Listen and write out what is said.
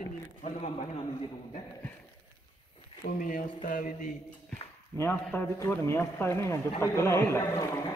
ඔන්න මම බහිනවා නින්දිය පොඩ්ඩක්. ඔව් මේ අවස්ථාවේදී මේ අවස්ථාවේදී කිව්වට මේ අවස්ථාවේ නෙවෙයි, දැන් චුට්ටක් වෙලා ඇවිල්ලා.